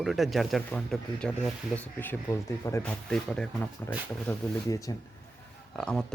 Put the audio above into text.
এটা যার যার point of view, যার যার ফিলোসফি, সে বলতেই পারে, ভাবতেই পারে। এখন আপনারা একটা কথা বলে দিয়েছেন, আমার তো।